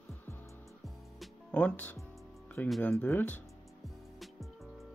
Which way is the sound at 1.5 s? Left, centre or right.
Centre.